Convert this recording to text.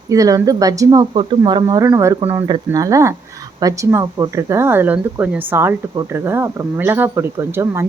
இதில் வந்து பஜ்ஜி மாவு போட்டு மொர மொரன்னு வறுக்கணுன்றதுனால பஜ்ஜி மாவு போட்டிருக்கேன். அதில் வந்து கொஞ்சம் சால்ட்டு போட்டிருக்கேன். அப்புறம் மிளகாய் பொடி கொஞ்சம்,